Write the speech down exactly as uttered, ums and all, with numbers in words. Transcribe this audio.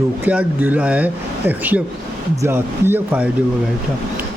धोक्यात गेला आहे, एक्सेप्ट जातीय फायदे वगळता.